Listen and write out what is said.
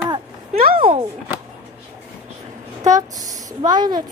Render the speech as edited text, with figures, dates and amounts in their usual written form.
No! That's Violet.